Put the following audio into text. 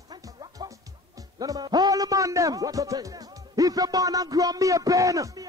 All the man them. What a thing. If you're born and grow me a pen.